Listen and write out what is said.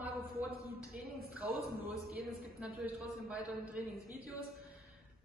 Mal bevor die Trainings draußen losgehen. Es gibt natürlich trotzdem weiterhin Trainingsvideos.